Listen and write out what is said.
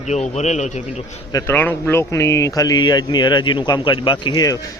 જેવો ભરેલો છે મિત્રો. એટલે ત્રણ બ્લોકની ખાલી આજની હરાજીનું કામકાજ બાકી છે.